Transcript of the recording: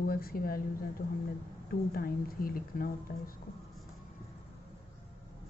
2x की values हैं तो हमने 2 टाइम्स ही लिखना होता है इसको।